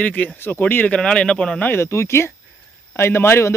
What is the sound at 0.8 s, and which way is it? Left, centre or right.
Speech, centre.